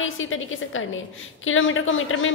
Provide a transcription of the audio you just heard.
इसी तरीके से करने हैं। किलोमीटर को मीटर में।